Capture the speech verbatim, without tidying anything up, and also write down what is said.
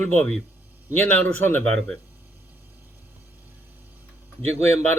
Bulbowi. Nienaruszone barwy. Dziękuję bardzo.